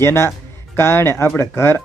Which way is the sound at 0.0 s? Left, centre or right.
Left.